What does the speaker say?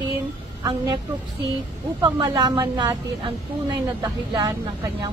Ang necropsy upang malaman natin ang tunay na dahilan ng kanyang